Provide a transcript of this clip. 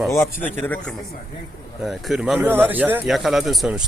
Dolapçı da kelebek kırması. He, kırma mırma. Kırıyorlar işte. Yakaladın sonuçta.